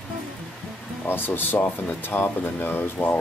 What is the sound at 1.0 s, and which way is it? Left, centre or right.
Speech, left.